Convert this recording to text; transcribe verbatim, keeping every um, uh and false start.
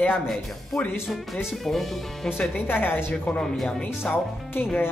É a média. Por isso, nesse ponto, com setenta reais de economia mensal, quem ganha